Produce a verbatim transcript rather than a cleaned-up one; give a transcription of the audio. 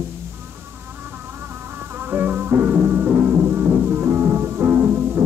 (no speech)